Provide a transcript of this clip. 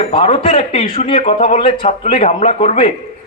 ভারতের একটা ইস্যু নিয়ে কথা বললে ছাত্রলীগ হামলা করবে।